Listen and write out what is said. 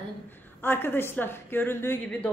Arkadaşlar görüldüğü gibi.